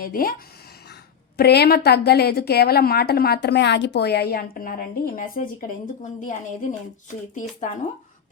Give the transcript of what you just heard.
ఇది ప్రేమ తగ్గలేదు, కేవలం మాటలు మాత్రమే ఆగిపోయాయి అంటున్నారండి. ఈ మెసేజ్ ఇక్కడ ఎందుకు ఉంది అనేది నేను తీస్తాను.